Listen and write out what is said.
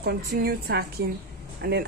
Continue tacking and then